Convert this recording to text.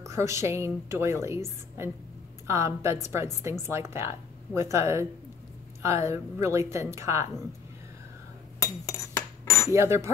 Crocheting doilies and bedspreads, things like that, with a really thin cotton. The other part